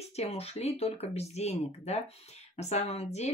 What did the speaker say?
Листьям ушли только без денег, да. На самом деле.